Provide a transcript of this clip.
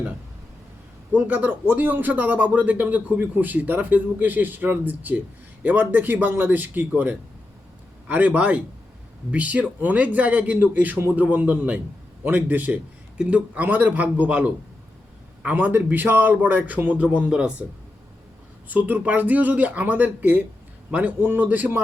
না। কলকাতার অধিকাংশ দাদা বাবুরা দেখলাম যে খুবই খুশি, তারা ফেসবুকে এসে স্ট্যাটাস দিচ্ছে, এবার দেখি বাংলাদেশ কি করে। আরে ভাই, বিশ্বের অনেক জায়গায় কিন্তু এই সমুদ্র বন্দর নাই, অনেক দেশে, কিন্তু আমাদের ভাগ্য ভালো, আমাদের বিশাল বড় এক সমুদ্র বন্দর আছে। চতুর্পাশ দিয়েও যদি আমাদেরকে মানে অন্য দেশে।